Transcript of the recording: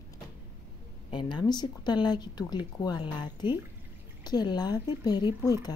1,5 κουταλάκι του γλυκού αλάτι και λάδι περίπου